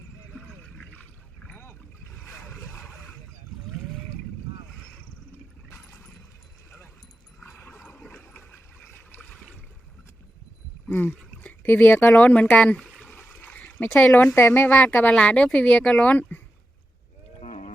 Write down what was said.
พี่เวียก็ร้อนเหมือนกัน ไม่ใช่ร้อนแต่แม่วาดกับบาลาเด้อพี่เวียก็ร้อน